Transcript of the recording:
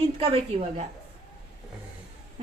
ನಿಂತ್ಕೋಬೇಕು ಇವಾಗ.